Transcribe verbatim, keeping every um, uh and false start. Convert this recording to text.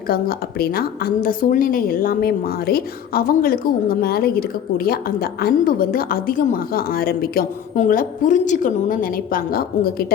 இருக்காங்க அப்படின்னா அந்த சூழ்நிலை எல்லாமே மாறி அவங்களுக்கு உங்கள் மேலே இருக்கக்கூடிய அந்த அன்பு வந்து அதிகமாக ஆரம்பிக்கும். உங்களை புரிஞ்சுக்கணும்னு நினைப்பாங்க. உங்ககிட்ட.